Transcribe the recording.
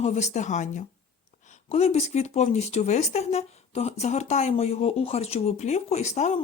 Вистигання. Коли бісквіт повністю вистигне, то загортаємо його у харчову плівку і ставимо.